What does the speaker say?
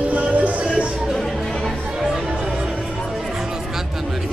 Nos cantan,